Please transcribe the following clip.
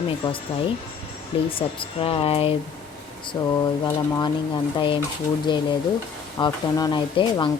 మీకు వస్తాయి. Please subscribe. So ఇవాళ మార్నింగ్ అంతా ఏం షూట్ చేయలేదు. ఆఫ్టర్నూన్ అయితే వంకాయ.